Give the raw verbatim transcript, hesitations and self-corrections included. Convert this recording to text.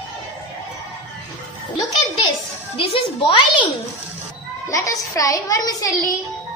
Look at this. This is boiling. Let us fry vermicelli.